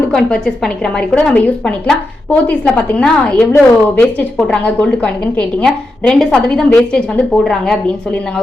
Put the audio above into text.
Coin purchase பண்ணிக்கிற மாதிரி கூட நம்ம யூஸ் பண்ணிக்கலாம். போத்தீஸ்ல பார்த்தீங்கன்னா எவ்வளோ வேஸ்டேஜ் போடுறாங்க கோல்டு காயினுக்குன்னு கேட்டீங்க. 2% வேஸ்டேஜ் வந்து போடுறாங்க அப்படின்னு சொல்லியிருந்தாங்க.